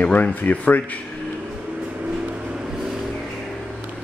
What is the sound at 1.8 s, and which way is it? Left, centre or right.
Vehicle, right.